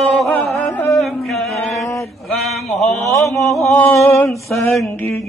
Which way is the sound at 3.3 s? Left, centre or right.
Left.